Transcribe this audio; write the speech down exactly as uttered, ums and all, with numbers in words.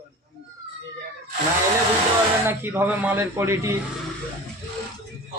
না এলে বুঝতে পারবেন না কীভাবে মালের কোয়ালিটি।